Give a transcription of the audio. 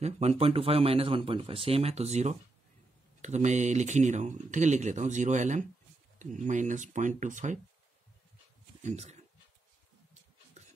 1.25 minus 1.25 same है तो 0, तो मैं लिख ही नहीं रहा हूँ, ठीक है, लिख लेता हूँ 0 Lm minus 0.25 m square।